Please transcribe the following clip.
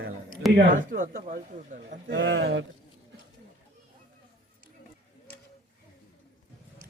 గారు.